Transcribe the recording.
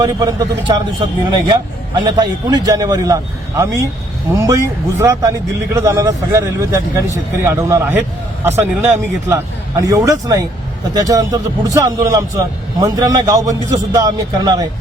जानेवारीपर्यंत तुम्ही 4 दिवसात निर्णय घ्या, अन्यथा 19 जानेवारीला आम्ही मुंबई, गुजरात आणि दिल्लीकडे जाणाऱ्या सगळ्या रेल्वे त्या ठिकाणी शेतकरी अडवणार आहेत, असा निर्णय आम्ही घेतला. आणि एवढंच नाही तर त्याच्यानंतर पुढचं आंदोलन आमचं मंत्र्यांना गावबंदीचं सुद्धा आम्ही करणार आहे.